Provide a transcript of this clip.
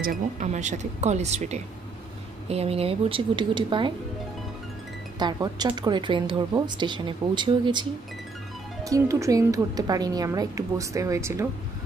যাব আমার সাথে কলেজ স্ট্রিটে। এই আমি নেমে পড়ছি গুটি গুটি পায়ে, তারপর চট করে ট্রেন ধরবো। স্টেশনে পৌঁছেও গেছি, কিন্তু ট্রেন ধরতে পারিনি আমরা, একটু বসতে হয়েছিল।